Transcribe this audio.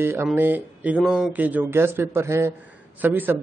हमने इग्नू के जो गैस पेपर हैं सभी।